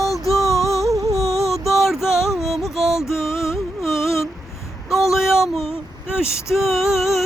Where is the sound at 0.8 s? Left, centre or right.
Centre.